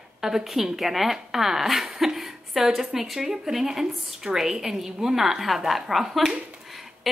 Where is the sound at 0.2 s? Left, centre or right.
Centre.